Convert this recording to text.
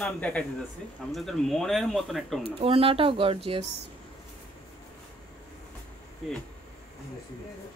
আমি দেখাই দিতেছি আপনাদের মনের মতন একটা ওড়না। ওড়নাটাও গর্জিয়াস। কি?